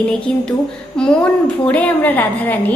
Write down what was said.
কিন্তু মন ভরে আমরা রাধারানীর।